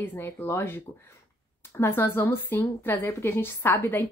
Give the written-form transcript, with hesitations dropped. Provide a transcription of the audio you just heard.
Né? Lógico. Mas nós vamos sim trazer, porque a gente sabe da